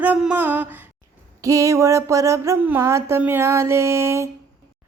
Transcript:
ब्रह्म केवळ परब्रह्मात मिळाले.